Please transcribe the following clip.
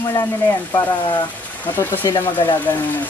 Wala nila yan para matuto sila mag-alaga ng.